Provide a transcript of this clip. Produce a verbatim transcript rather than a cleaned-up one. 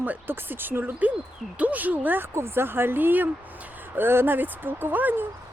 Токсичну людину дуже легко взагалі, е, навіть спілкуванню.